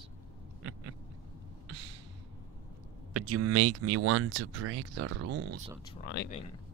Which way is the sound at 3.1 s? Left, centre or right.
Right.